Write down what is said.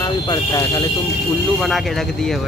भी पड़ता है, खाली तुम उल्लू बना के रख दिए हो।